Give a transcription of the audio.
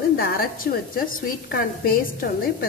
இந்த அரைச்சி வச்ச sweet corn paste வந்து இப்போ